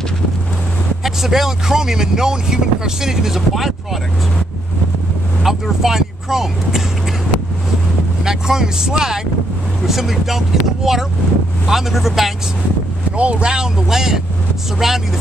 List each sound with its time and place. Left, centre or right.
1.0 s speech: centre
5.4 s speech: centre
8.2 s speech: centre
13.1 s speech: right; by 15.0 s centre